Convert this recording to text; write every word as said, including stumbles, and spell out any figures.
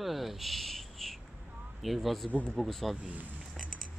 Cześć. Niech was Bóg błogosławi.